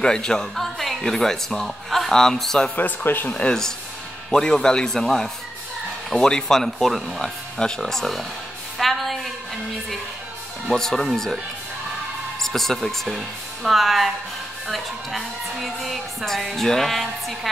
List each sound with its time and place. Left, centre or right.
0.0 s speech: centre
2.7 s speech: left
4.3 s a woman's voice: centre
7.2 s speech: centre
8.7 s music: centre
10.7 s speech: centre
12.4 s a woman's voice: centre